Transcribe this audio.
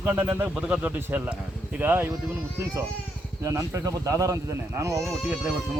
ಅಂದಾಗ ಬದುಕೋದು ದೊಡ್ಡ ವಿಷಯ ಅಲ್ಲ. ಈಗ ಇವತ್ತಿಗೂ ಮುಸ್ಲಿಮ್ಸು, ಈಗ ನನ್ನ ಫ್ರೆಂಡ್ ಒಬ್ಬ ದಾದಾರ್ ಅಂತಿದ್ದಾನೆ, ನಾನು ಅವನು ಒಟ್ಟಿಗೆ ಡ್ರೈವರ್.